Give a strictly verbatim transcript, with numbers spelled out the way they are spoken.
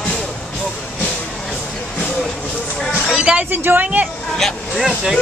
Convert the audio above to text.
Are you guys enjoying it? Yeah.